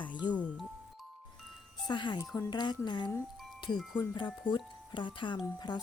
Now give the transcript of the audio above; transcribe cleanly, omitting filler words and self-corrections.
อยู่ สหายคนแรกนั้น ถือคุณพระพุทธ พระธรรม พระ